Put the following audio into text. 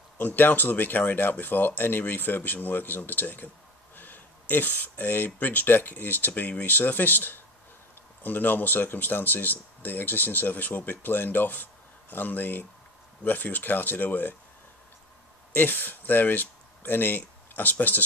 Undoubtedly be carried out before any refurbishment work is undertaken. If a bridge deck is to be resurfaced, under normal circumstances the existing surface will be planed off and the refuse carted away. If there is any asbestos